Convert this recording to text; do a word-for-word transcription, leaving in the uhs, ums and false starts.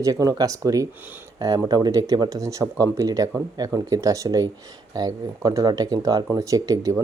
যে কোনো কাজ করি, মোটামুটি দেখতে পারতেছেন সব কমপ্লিট। এখন এখন কিন্তু আসলে এই কন্ট্রোলারটা কিন্তু আর কোনো চেক টেক দিব।